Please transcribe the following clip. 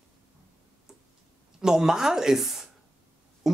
Normal ist, um